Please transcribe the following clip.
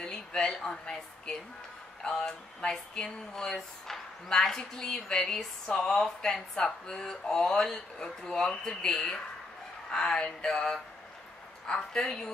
Really well on my skin. My skin was magically very soft and supple all throughout the day, and after